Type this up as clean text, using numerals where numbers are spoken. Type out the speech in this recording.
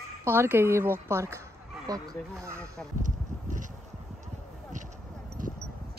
Park है ये, walk park. Walk.